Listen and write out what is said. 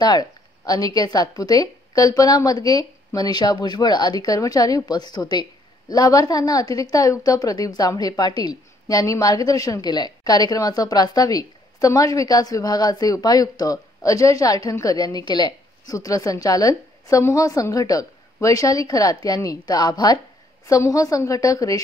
ताळ, अनिकेत सातपुते, कल्पना मदगे, मनीषा भुजबळ आदी कर्मचारी उपस्थित होते. लाभार्थ्यांना अतिरिक्त आयुक्त प्रदीप जांभळे पाटील यांनी मार्गदर्शन केलंय. कार्यक्रमाचं प्रास्ताविक समाज विकास विभागाचे उपायुक्त अजय चारठणकर यांनी केलंय. सूत्रसंचालन समूह संघटक वैशाली खरात यांनी तर आभार समूह संघटक.